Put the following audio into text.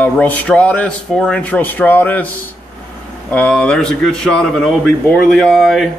Rostratus, 4-inch Rostratus. There's a good shot of an OB Borleyi.